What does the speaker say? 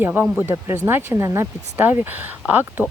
Вам буде призначена на підставі акту.